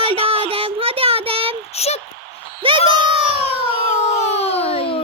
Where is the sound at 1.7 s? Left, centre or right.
Left.